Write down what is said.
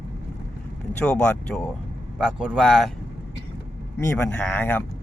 เป็นโชว์บอสโจ ปรากฏว่ามีปัญหาครับ